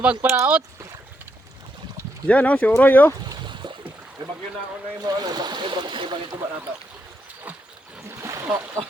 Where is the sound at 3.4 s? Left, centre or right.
Right.